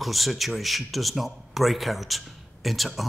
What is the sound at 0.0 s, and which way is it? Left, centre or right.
Speech, centre.